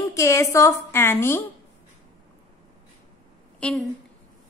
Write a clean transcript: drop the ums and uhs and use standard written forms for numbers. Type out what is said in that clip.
In case of any in.